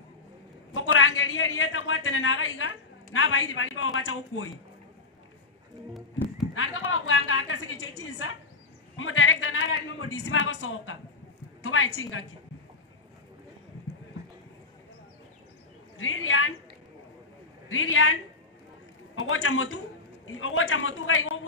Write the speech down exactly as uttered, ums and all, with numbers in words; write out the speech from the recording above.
Okorangeria erieta gwatenena iga iga n'abairi bari bao bacha gokuoyi. Naende kobabwanga ake ase egecho chinsa, omodirector nare ari na omodisi bagosoka, tobae chingaki. Lilian, Lilian, ogocha motu, ogocha motu iga iga.